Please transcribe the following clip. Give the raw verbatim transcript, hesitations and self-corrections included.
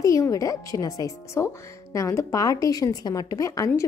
அதையும் விட சின்ன சைஸ். ஸோ நான் வந்து பார்ட்டிஷன்ஸில் மட்டுமே அஞ்சு.